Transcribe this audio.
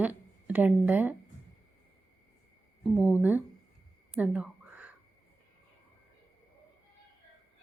2 3 കണ്ടോ.